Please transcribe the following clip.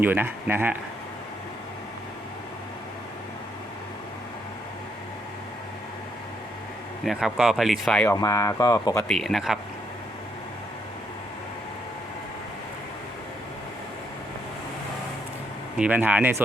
อยู่นะฮะ นะครับก็ผลิตไฟออกมาก็ปกตินะครับ มีปัญหาในส่วน